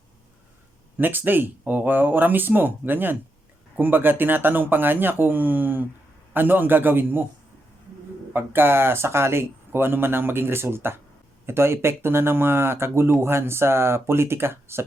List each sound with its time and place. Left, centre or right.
0.9 s speech: right
8.3 s speech: right